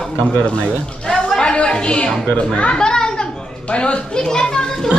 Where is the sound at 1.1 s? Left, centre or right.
Centre.